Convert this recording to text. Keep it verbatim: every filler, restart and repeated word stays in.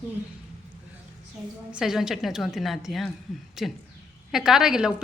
Schezwan chutney ಹಚ್ಕೊಂಡು ತಿನ್ನತ್ತೀಯಾ? ಹ್ಞೂ, ತಿನ್ನು. ಏ, ಖಾರ ಆಗಿಲ್ಲ. ಉಪ್ಪು.